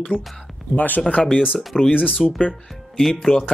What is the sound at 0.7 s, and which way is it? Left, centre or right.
Speech, left.